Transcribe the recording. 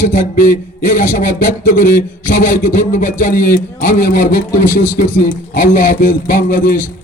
থাকবে, এই আশাবাদ ব্যক্ত করে সবাইকে ধন্যবাদ জানিয়ে আমি আমার বক্তব্য শেষ করছি। আল্লাহ হাফেজ। বাংলাদেশ।